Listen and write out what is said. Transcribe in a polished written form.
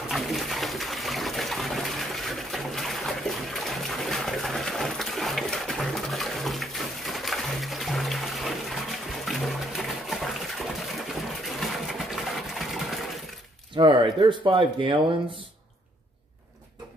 All right, there's 5 gallons.